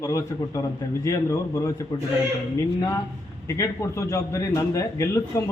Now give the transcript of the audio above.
ಭರವಸೆ ಕೊಟ್ಟವರಂತೆ, ವಿಜಯೇಂದ್ರ ಅವರು ಭರವಸೆ ಕೊಟ್ಟಿದ್ದಾರಂತೆ, ನಿನ್ನ ಟಿಕೆಟ್ ಕೊಡಿಸೋ ಜವಾಬ್ದಾರಿ ನಂದೇ, ಗೆಲ್ಲಿಸ್ಕೊಂಡ್.